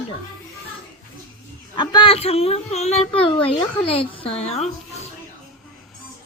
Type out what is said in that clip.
아빠 장난감을 왜 이렇게 됐어요?